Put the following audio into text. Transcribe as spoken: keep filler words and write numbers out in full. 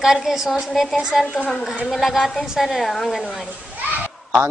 करके सोच लेते हैं सर, तो हम घर में लगाते हैं सर आंगनवाड़ी।